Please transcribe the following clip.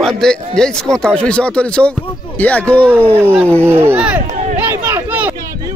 Pra descontar, o juiz autorizou e é gol!